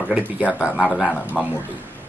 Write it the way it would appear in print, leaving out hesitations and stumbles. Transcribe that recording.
പ്രകടിപ്പിക്കാത്ത നടനാണ് മമ്മൂട്ടി.